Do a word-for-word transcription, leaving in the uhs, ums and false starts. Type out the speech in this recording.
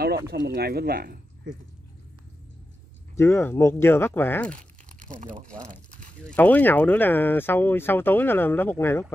Lao động sau một ngày vất vả. Chưa, một giờ vất vả. Một giờ vất vả. Tối nhậu nữa là sau sau tối là là một ngày vất vả.